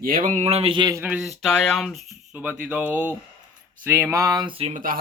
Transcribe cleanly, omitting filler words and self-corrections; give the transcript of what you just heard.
ఏవం గుణ విశేషణ విశిష్టాయాం శుభతిథౌ శ్రీమాన్ శ్రీమతః.